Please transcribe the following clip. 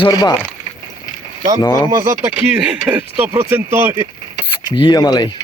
Горба. Там Ну. тормоза такі 100%. Є, малий.